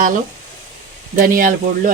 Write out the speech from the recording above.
ధనియాల పొడులు.